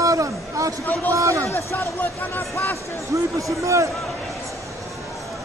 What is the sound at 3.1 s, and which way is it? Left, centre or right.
Speech, right.